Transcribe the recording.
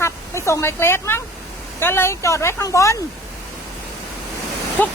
ขับไปส่งไอ้เกรดมั้ง ก็เลยจอดไว้ข้างบน ทุก